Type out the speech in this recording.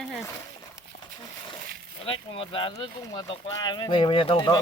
เล็กมันก็จะซื้อกุ้งมาตกปลาไหม นี่ไม่ใช่ต้อง